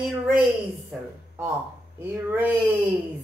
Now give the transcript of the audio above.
Eraser, ó, eraser.